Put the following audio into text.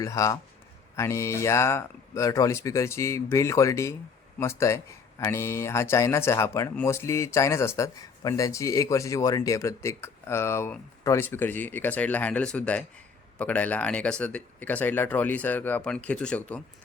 हा आणि या ट्रॉली स्पीकरची बिल्ड क्वालिटी मस्त आहे आणि हा चायनाच आहे. हा पण मोस्टली चायनाच असतात, पण त्यांची एक वर्षाची वॉरंटी आहे प्रत्येक ट्रॉली स्पीकरची. एका साईडला हँडलसुद्धा आहे पकडायला आणि एका साईडला ट्रॉलीसारखं आपण खेचू शकतो.